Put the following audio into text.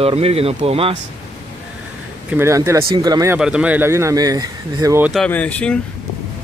Dormir, que no puedo más. Que me levanté a las 5 de la mañana para tomar el avión desde Bogotá a Medellín.